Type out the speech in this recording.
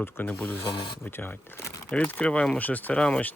Не буду з вами витягати. Відкриваємо шестирамочник.